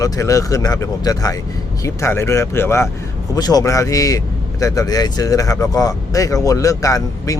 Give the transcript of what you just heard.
รถเทรลเลอร์ขึ้นนะครับเดี๋ยวผมจะถ่ายคลิปถ่ายอะไรด้วยนะเผื่อว่าคุณผู้ชมนะครับที่จะตัดสินใจซื้อนะครับ แล้วก็เอ้ยกังวลเรื่องการวิ่ง